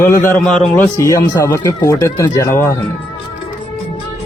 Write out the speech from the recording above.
ధర్మారంలో CM సభకి పోటెత్తిన జనవాహిని.